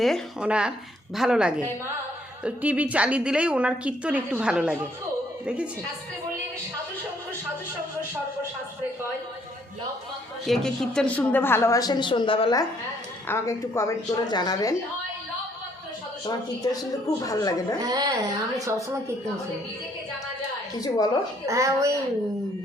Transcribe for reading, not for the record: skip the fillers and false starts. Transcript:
ওনার ভালো লাগে। তো টিভি চালিয়ে দিলেই ওনার কীর্তন একটু ভালো লাগে, দেখেছি। শাস্ত্রে বললেন সাধুসঙ্গ সাধুসঙ্গ সর্বশাস্ত্রে কয়। কে কে কীর্তন শুনতে ভালোবাসেন সন্ধ্যাবেলা, আমাকে একটু কমেন্ট করে জানাবেন। তোমার কীর্তন শুনতে খুব ভালো লাগে না? হ্যাঁ, আমি সবসময় কীর্তন শুনি। কিছু বলো। হ্যাঁ, ওই।